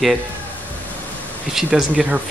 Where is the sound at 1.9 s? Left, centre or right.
Right.